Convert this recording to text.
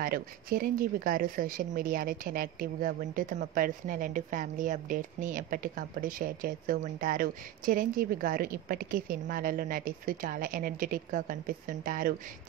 చిరంజీవి గారు సోషల్ మీడియాలో చాలా యాక్టివ్గా ఉంటూ తమ personal and family అప్డేట్స్ని ఎప్పటికప్పుడు షేర్ చేస్తూ ఉంటారు. చిరంజీవి గారు ఇప్పటికీ సినిమాలలో నటిస్తూ చాలా ఎనర్జెటిక్గా కనిపిస్తుంటారు.